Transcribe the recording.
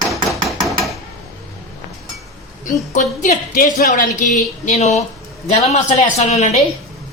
ఇంకొద్దిగా టేస్ట్ రావడానికి నేను గరం మసాలా వేస్తానండి.